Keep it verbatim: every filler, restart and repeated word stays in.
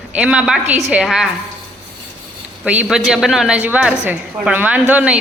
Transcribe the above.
એમાં બાકી છે. હા, પણ એ ભજીયા બનાવવાના હજી વાર છે, પણ વાંધો નહીં.